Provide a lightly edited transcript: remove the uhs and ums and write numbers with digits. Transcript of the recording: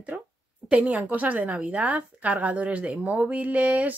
Tenían cosas de Navidad, cargadores de móviles,